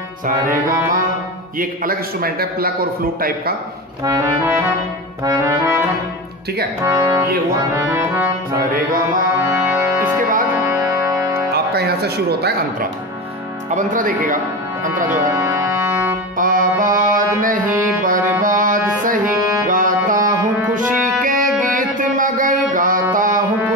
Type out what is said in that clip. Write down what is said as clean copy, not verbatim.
सारे गामा, ये एक अलग इंस्ट्रूमेंट है, प्लक और फ्लूट टाइप का, ठीक है। ये हुआ सारे गामा। इसके बाद आपका यहां से शुरू होता है अंतरा। अब अंतरा देखिएगा, अंतरा जो है, आबाद नहीं बर्बाद सही, गाता हूँ खुशी के गीत मगर गाता हूँ।